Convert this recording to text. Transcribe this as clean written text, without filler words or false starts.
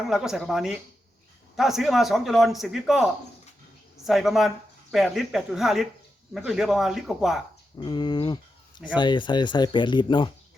เราก็ใส่ประมาณนี้ ถ้าซื้อมา2จรอน10 ลิตรก็ใส่ประมาณ8 ลิตร 8.5 ลิตร มันก็เหลือประมาณลิตรกว่า อืม ๆนะครับ ใส่8 ลิตรเนาะ